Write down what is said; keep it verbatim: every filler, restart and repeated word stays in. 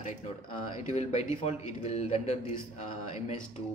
Right node. Uh, it will by default it will render this uh, image to.